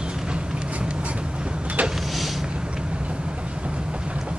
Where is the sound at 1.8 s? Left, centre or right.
Right.